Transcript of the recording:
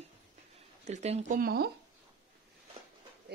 تلتين كم اهو.